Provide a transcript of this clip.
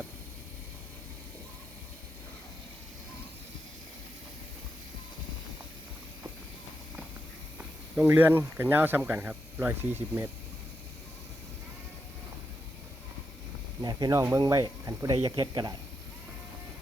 โรงเรือนก็ยาวส่ำกันครับ140 เมตร เนี่ยพี่น้องเบิ่งไว้คันผู้ใดอยากเฮ็ดก็ได้